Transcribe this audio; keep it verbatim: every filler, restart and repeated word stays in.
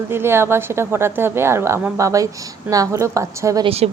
দিলে আবার সেটা ফোটাতে হবে। আর আমার বাবাই না হলেও পাঁচ ছয়বার এসে।